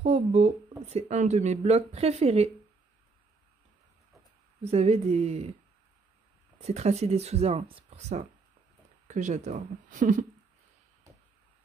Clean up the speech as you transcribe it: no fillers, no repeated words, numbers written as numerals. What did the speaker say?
Trop beau, c'est un de mes blocs préférés. Vous avez des... C'est Tracy de Souza, hein, c'est pour ça que j'adore.